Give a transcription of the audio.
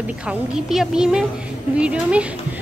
दिखाऊंगी भी अभी मैं वीडियो में।